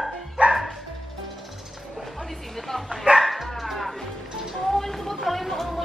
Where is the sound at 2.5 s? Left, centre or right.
Centre.